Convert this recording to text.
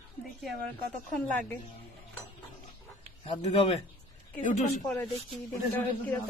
দেখি আবার কতক্ষণ লাগে। হাত দিতে হবে। কিছুক্ষণ পরে দেখি ডিমটা কিরকম।